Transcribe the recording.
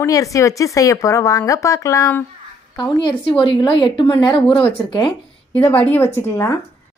கவுனி அரிசி வச்சு செய்ய போகிறோம். வாங்க பார்க்கலாம். கவுனி அரிசி 1 கிலோ 8 மணி நேரம் ஊற வச்சுருக்கேன். இதை வடிய வச்சுக்கலாம்.